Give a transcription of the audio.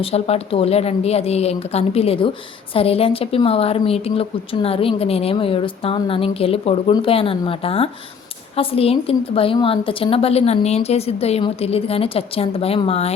నిమిషాల పాటు తోలాడండి. అది ఇంకా కనిపించలేదు. సరేలే అని చెప్పి మా వారు మీటింగ్లో కూర్చున్నారు. ఇంకా నేనేమో ఏడుస్తూ ఉన్నాను. ఇంకెళ్ళి పడుకుండిపోయాను అనమాట. అసలు ఏంటి ఇంత భయం, అంత చిన్న బల్లి నన్ను ఏం చేసిద్దో ఏమో తెలియదు కానీ చచ్చేంత భయం. మా